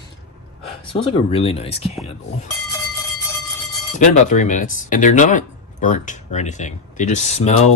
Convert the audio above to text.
It smells like a really nice candle. It's been about 3 minutes and they're not burnt or anything. They just smell